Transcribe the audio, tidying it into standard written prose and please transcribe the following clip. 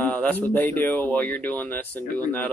That's what they do while you're doing this and doing that.